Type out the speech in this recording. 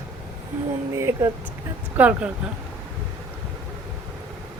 মন দিয়ে করছে কাজ, কর কর কর।